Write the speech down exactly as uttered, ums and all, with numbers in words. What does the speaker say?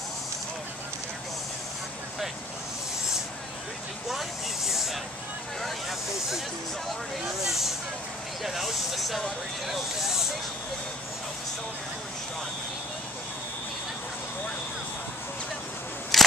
Oh, you're not going yet. Hey. We're already beating here, Sam. We already have this. Yeah, that was just a celebration. That was a celebratory shot.